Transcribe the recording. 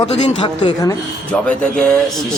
কতদিন থাকতো এখানে? যবে থেকে।